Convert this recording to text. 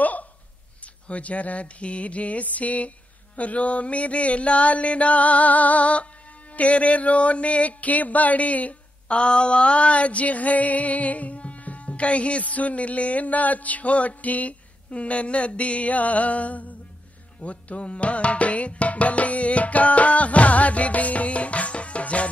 हो जरा धीरे से रो मेरे लालना, तेरे रोने की बड़ी आवाज है, कहीं सुन लेना छोटी ननदिया, वो तो मांगे गले का हार रे।